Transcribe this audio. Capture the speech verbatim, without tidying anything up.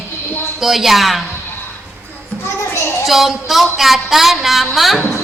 ตัวอย่าง Contoh kata nama.